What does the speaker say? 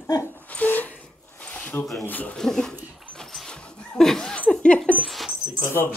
Dupę mi trochę. Tylko dobrze.